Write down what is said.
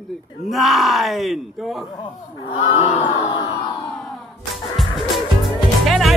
Nein! Doch! Ich kenne